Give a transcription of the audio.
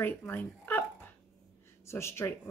Straight line up. So straight